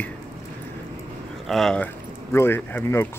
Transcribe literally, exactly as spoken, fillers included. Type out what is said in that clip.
Uh, really have no